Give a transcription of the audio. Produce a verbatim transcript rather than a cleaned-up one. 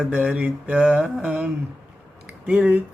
அவதரித்தான். திரு.